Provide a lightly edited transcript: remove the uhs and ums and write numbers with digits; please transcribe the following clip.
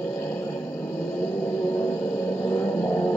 (no speech)